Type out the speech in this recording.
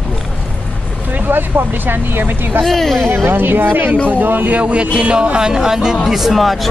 So it was published in the year, I think. And there are people down there waiting now on this march.